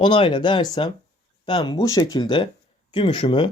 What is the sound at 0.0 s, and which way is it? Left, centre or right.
Speech, left.